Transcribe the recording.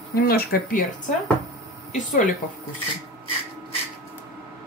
Немножко перца и соли по вкусу.